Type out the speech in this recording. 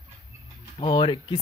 और किस।